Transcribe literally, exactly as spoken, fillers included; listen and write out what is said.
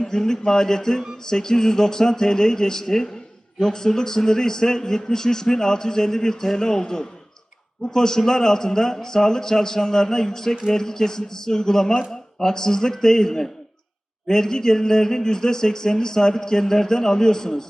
Günlük maliyeti sekiz yüz doksan T L'yi geçti. Yoksulluk sınırı ise yetmiş üç bin altı yüz elli bir T L oldu. Bu koşullar altında sağlık çalışanlarına yüksek vergi kesintisi uygulamak haksızlık değil mi? Vergi gelirlerinin yüzde seksenini sabit gelirlerden alıyorsunuz.